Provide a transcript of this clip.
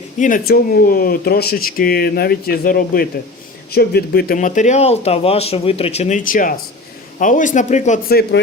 І на цьому трошечки навіть заробити, щоб відбити матеріал та ваш витрачений час. А ось, наприклад, цей проект.